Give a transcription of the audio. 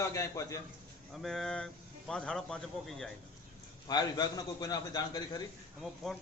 વાગે અહીં પહોંચ્યા? અમે 5, 5:30 પહોંચી જાય. ફાયર વિભાગના કોઈને આપણે જાણ કરી ખરી? અમે ફોન.